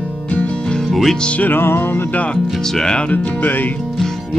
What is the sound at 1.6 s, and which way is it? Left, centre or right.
Music, left.